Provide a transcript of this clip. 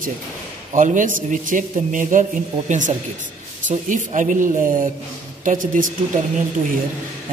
Check. Always we check the megger in open circuits. So if I will touch this two terminal to here.